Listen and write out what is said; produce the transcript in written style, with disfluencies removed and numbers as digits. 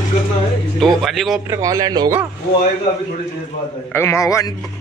करना है। तो हेलीकॉप्टर कहाँ लैंड होगा? वो आएगा अभी थोड़ी देर बाद आएगा। अगर वहाँ होगा।